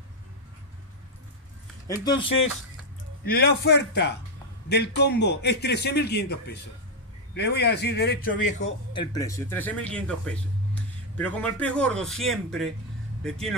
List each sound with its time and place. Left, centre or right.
1.9 s speech: centre
3.3 s a man's voice: left; by 13.6 s centre